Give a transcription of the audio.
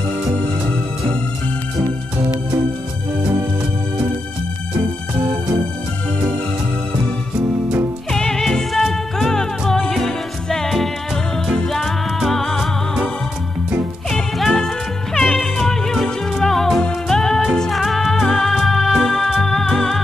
It is so good for you to settle down. It doesn't pay for you to roam the town.